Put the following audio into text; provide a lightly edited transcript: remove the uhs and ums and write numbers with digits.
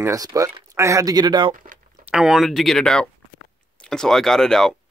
This, but I had to get it out. I wanted to get it out. And so I got it out.